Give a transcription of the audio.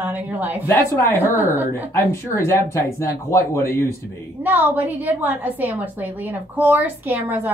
On in your life. That's what I heard. I'm sure his appetite's not quite what it used to be. No, but he did want a sandwich lately, and of course, cameras are.